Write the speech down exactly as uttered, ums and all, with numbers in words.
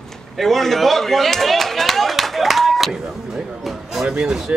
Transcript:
Hey, one in the book, one in the book. Though, right? Want to be in the shit?